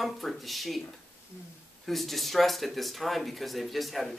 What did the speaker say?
Comfort the sheep who's distressed at this time because they've just had a